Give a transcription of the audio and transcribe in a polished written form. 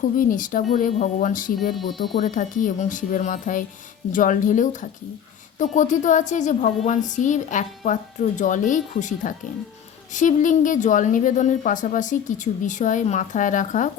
খুবই নিষ্ঠা ভরে ভগবান শিবের ব্রত করে থাকি এবং শিবের মাথায় জল ঢেলেও থাকি। তো কথিত আছে যে ভগবান শিব এক পাত্র জলেই খুশি থাকেন। শিবলিঙ্গে জল নিবেদনের পাশাপাশি কিছু বিষয় মাথায় রাখা।